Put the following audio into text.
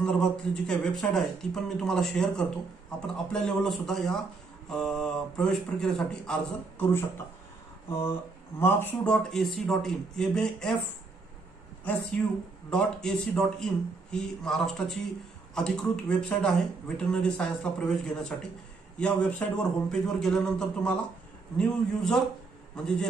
संदर्भातली जी काही वेबसाईट आहे ती पण मी तुम्हाला शेअर करतो. आपण आपल्या लेवलला सुद्धा या प्रवेश प्रक्रियेसाठी अर्ज करू शकता. mafsu.ac.in, mafsu.ac.in ही महाराष्ट्राची अधिकृत वेबसाईट आहे वेटरनरी सायन्सला प्रवेश घेण्यासाठी. या वेबसाईटवर होमपेजवर गेल्यानंतर तुम्हाला न्यू युजर म्हणजे जे